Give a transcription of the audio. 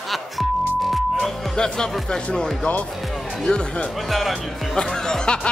That's not professional in golf. You're the Put that on YouTube.